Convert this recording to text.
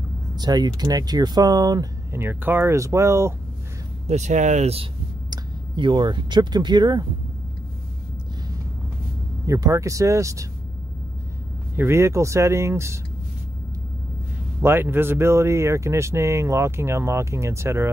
That's how you'd connect to your phone and your car as well. This has your trip computer, your park assist, your vehicle settings, light and visibility, air conditioning, locking, unlocking, etc.